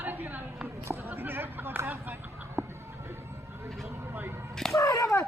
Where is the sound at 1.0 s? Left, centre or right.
Right.